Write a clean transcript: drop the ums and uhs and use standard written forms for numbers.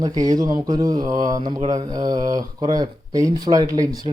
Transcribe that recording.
കേതു നമുക്കൊരു നമുക്കിടെ കുറേ പെയിൻഫുള്ളായിട്ടുള്ള ഇൻസിഡൻറ്റ്.